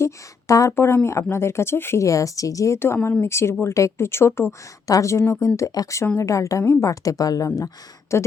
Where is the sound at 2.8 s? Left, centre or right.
Left.